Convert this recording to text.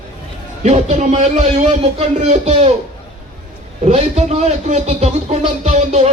ಇವತ್ತು ನಮ್ಮ ಎಲ್ಲ ಯುವ ಮುಖಂಡರು, ಇವತ್ತು ರೈತ ನಾಯಕರು ಇವತ್ತು ತೆಗೆದುಕೊಂಡಂತ ಒಂದು.